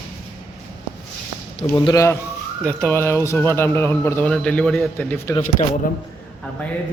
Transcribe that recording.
তো বন্ধুরা, দেখতে পারা, ও সোফাটা আমরা এখন বর্তমানে ডেলিভারি, লিফটের অপেক্ষা করলাম। আর বাইরে।